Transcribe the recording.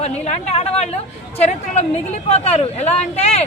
నీలాంటి ఆడవాళ్ళు చరిత్రలో మిగిలిపోతారు. ఎలా అంటే